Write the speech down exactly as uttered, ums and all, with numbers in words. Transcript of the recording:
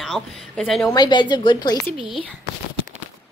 Because I know my bed's a good place to be.